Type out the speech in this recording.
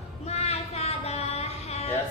My father has.